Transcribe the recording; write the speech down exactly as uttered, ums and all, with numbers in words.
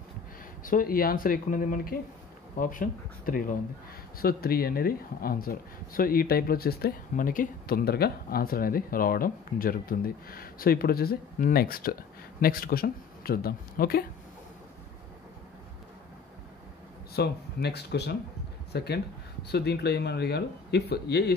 So ఈ answer ఎక్కడుంది మనకి? ఆప్షన్ త్రీలో ఉంది. సో త్రీ అనేది ఆన్సర్. సో ఈ టైప్లో చేస్తే మనకి తొందరగా ఆన్సర్ అనేది రావడం జరుగుతుంది. సో ఇప్పుడు వచ్చేసి next next question చూద్దాం. Okay, so next question second. So దీంట్లో ఏమని అడిగారు? If A.